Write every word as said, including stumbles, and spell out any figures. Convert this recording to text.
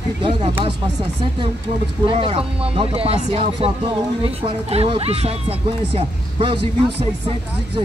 Dana, máxima sessenta e um quilômetros por hora. Nota parcial, faltando um minuto e quarenta e oito, sete sequência, doze mil seiscentos e dezesseis.